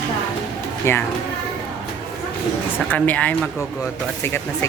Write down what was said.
Yan. Sa kami ay magogoto at sikat na sikat.